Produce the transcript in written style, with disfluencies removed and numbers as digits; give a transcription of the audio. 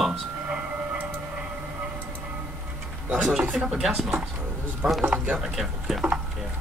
Mask? That's Why did you pick up a gas mask? There's a bunch of gas. Right, careful, careful, careful.